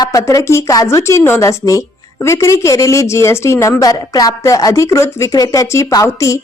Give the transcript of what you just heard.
पत्रकी काजूची नोंद असणे, विक्री केलेली जीएसटी नंबर प्राप्त अधिकृत विक्रेत्याची पावती.